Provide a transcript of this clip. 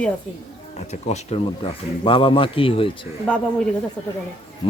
আছে। আচ্ছা, কষ্টের মধ্যে আছেন। বাবা মা কি হয়েছে? বাবা মরে গেছে ছোটবেলায়।